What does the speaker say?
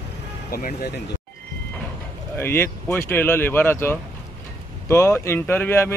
Comment जाय तेंचो. एक पोस्ट येयलो लेबराचो, तो इंटरव्यू आमी.